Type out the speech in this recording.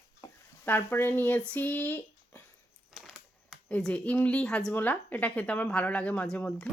তারপরে নিয়েছি এই যে ইমলি হাজমোলা, এটা খেতে আমার ভালো লাগে মাঝে মধ্যে।